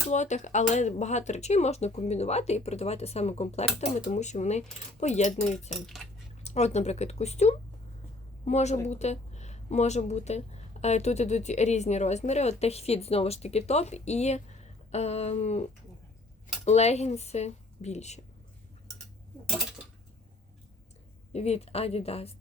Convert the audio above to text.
лотах, але багато речей можна комбінувати і продавати саме комплектами, тому що вони поєднуються. От, наприклад, костюм може бути. Тут ідуть різні розміри. От техфіт, знову ж таки, топ і легінси більші. Від Adidas.